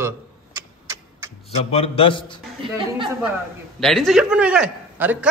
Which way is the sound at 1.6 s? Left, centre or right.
Centre.